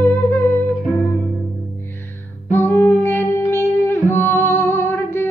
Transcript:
Ungen min, hvor du.